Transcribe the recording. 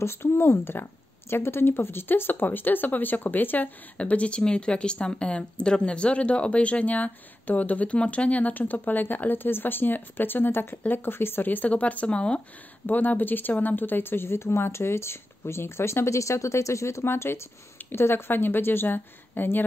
Prostu mądra. Jakby to nie powiedzieć, to jest opowieść o kobiecie. Będziecie mieli tu jakieś tam drobne wzory do obejrzenia, do wytłumaczenia, na czym to polega, ale to jest właśnie wplecione tak lekko w historię. Jest tego bardzo mało, bo ona będzie chciała nam tutaj coś wytłumaczyć, później ktoś nam będzie chciał tutaj coś wytłumaczyć i to tak fajnie będzie, że nieraz